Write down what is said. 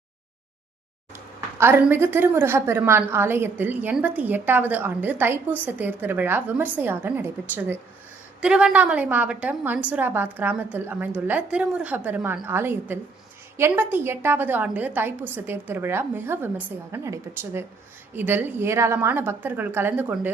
அருள்மிகு திருமுருகப் பெருமான் ஆலயத்தில் 88வது ஆண்டு தைப்பூச தேர் திருவிழா விமர்சையாக நடைபெற்றது. திருவண்ணாமலை மாவட்டம் மன்சூராபாத் கிராமத்தில் அமைந்துள்ள திருமுருகப் பெருமான் ஆலயத்தில் 88வது ஆண்டு தைப்பூச தேர் திருவிழா மிக விமர்சையாக நடைபெற்றது. இதில் ஏராளமான பக்தர்கள் கலந்து கொண்டு